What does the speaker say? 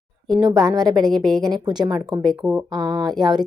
ಇನ್ನು ಭಾನುವಾರ ಬೆಳಗ್ಗೆ ಬೇಗನೆ ಪೂಜೆ ಮಾಡ್ಕೊಬೇಕು. ಯಾವ ರೀತಿ.